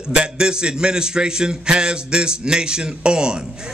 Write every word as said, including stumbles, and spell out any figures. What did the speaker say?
That this administration has this nation on.